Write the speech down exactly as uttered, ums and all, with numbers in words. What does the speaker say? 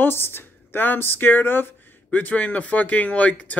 Most that I'm scared of between the fucking, like,